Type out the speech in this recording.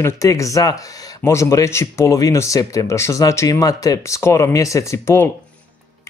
Tek za, možemo reći, polovinu septembra, što znači imate skoro mjesec i pol.